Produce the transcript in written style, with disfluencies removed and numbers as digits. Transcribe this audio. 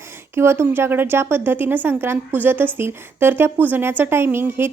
किंवा तुमच्याकडं ज्या पद्धतीनं संक्रांत पूजत असतील तर त्या पूजण्याचं टायमिंग हे.